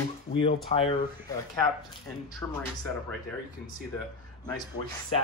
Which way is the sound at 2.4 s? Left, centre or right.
Centre.